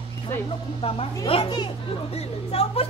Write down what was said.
Tama? Dili lagi. Sa ubos.